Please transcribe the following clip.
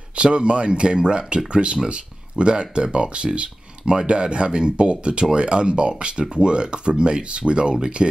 Some of mine came wrapped at Christmas, without their boxes, my dad having bought the toy unboxed at work from mates with older kids.